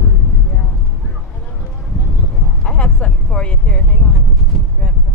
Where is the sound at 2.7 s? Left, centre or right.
Centre.